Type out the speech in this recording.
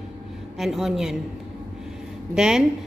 and onion. Then